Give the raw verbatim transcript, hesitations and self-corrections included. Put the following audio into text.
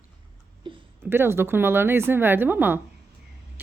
Biraz dokunmalarına izin verdim ama.